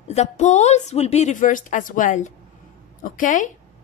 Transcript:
The poles will be reversed as well. Okay?